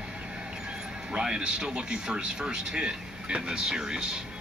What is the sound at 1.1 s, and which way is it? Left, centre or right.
Speech, centre.